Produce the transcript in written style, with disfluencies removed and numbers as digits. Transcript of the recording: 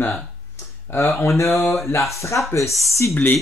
On a la frappe ciblée.